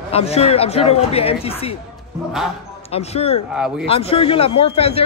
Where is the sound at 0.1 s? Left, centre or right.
Centre.